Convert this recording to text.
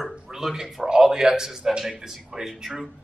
We're looking for all the x's that make this equation true.